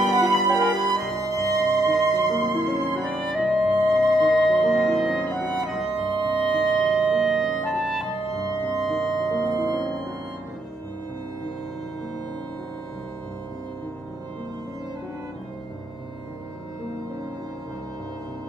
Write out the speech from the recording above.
(no speech)